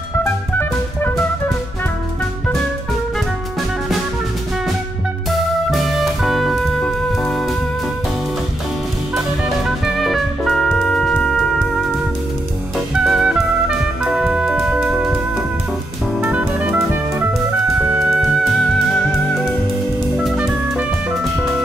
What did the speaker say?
(no speech)